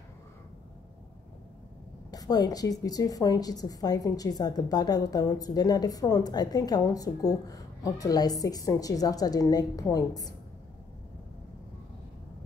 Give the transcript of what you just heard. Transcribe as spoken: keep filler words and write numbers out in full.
Four inches, between four inches to five inches at the back. That's what I want to. Then at the front, I think I want to go up to like six inches after the neck point.